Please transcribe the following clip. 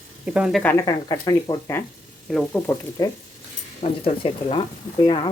இப்போ வந்து கருணக்கிழங்கு கட் பண்ணி போட்டேன். இதில் உப்பு போட்டுக்கிட்டு மஞ்சத்தூள் சேர்த்துடலாம். இப்போ.